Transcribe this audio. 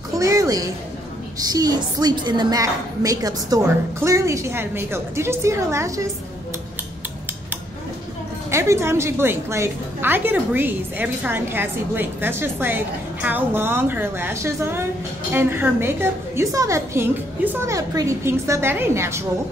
Clearly, she sleeps in the MAC makeup store. Clearly, she had makeup. Did you see her lashes? Every time she blinked, like, I get a breeze every time Cassie blinks. That's just like how long her lashes are. And her makeup, you saw that pink, you saw that pretty pink stuff. That ain't natural.